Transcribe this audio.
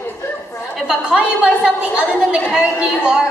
If I call you by something other than the character you are,